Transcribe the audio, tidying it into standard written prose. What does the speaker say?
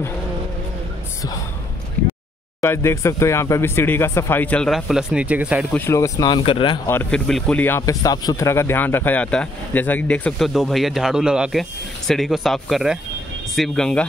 Guys देख सकते हो यहाँ पे अभी सीढ़ी का सफाई चल रहा है, प्लस नीचे के साइड कुछ लोग स्नान कर रहे हैं और फिर बिल्कुल यहाँ पे साफ सुथरा का ध्यान रखा जाता है। जैसा कि देख सकते हो दो भैया झाड़ू लगा के सीढ़ी को साफ कर रहे हैं। शिव गंगा।